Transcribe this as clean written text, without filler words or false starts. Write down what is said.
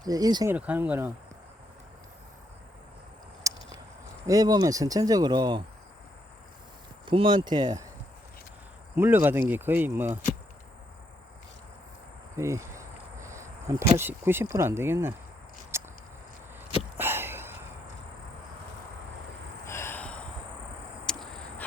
인생이라 하는 거는 왜 보면 선천적으로 부모한테 물려받은 게 거의 한 80, 90% 안 되겠나.